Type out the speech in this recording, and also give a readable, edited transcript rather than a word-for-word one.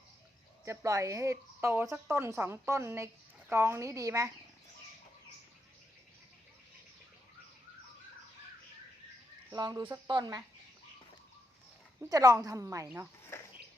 จะปล่อยให้โตสักต้นสองต้นในกองนี้ดีไหม ลองดูสักต้นไหม มันจะลองทำไมเนาะ